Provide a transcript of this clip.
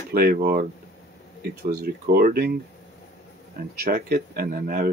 Play while it was recording and check it, and then